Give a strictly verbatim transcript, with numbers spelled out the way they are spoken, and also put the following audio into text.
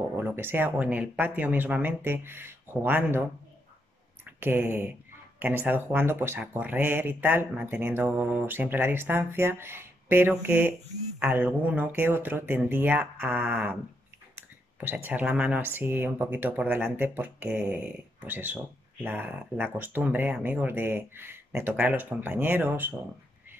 o lo que sea, o en el patio mismamente jugando, que, que han estado jugando pues a correr y tal, manteniendo siempre la distancia, pero que alguno que otro tendía a, pues a echar la mano así un poquito por delante porque, pues eso, la, la costumbre, amigos, de, de tocar a los compañeros o...